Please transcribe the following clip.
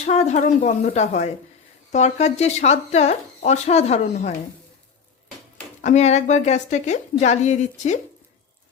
অসাধারণ গন্ধটা হয়, তরকার যে স্বাদটা অসাধারণ হয়। আমি আর একবার গ্যাসটাকে জ্বালিয়ে দিচ্ছি।